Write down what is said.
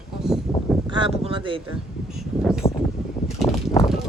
Ha, bu buna değdi.